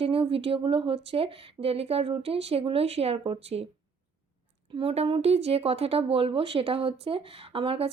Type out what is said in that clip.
Continue ভিডিওগুলো হচ্ছে ডেলিকার routine, সেগুলোই শেয়ার করছি। মোটামুটি যে কথাটা বলবো সেটা হচ্ছে আমার কাছে।